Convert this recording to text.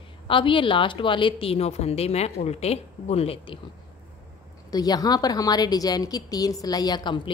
अब ये लास्ट वाले तीनों फंदे मैं उल्टे बुन लेती हूँ। तो यहाँ पर हमारे डिजाइन की 3 सिलाइयाँ कंप्लीट।